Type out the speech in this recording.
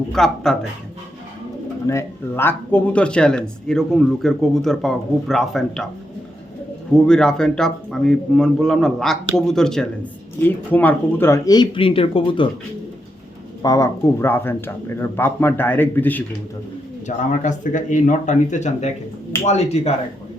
লুকআপটা দেখেন, মানে লাখ কবুতর চ্যালেঞ্জ, এরকম লুকের কবুতর পাওয়া খুব rough and tough, খুবই rough and tough. আমি মন বললাম না, লাখ কবুতর চ্যালেঞ্জ, এই খোমার কবুতর আর এই প্রিন্টের কবুতর পাওয়া খুব rough and tough. এটার বাপ মা ডাইরেক্ট বিদেশি কবুতর। যারা আমার কাছ থেকে এই নটটা নিতে চান, দেখেন কোয়ালিটি কার এক।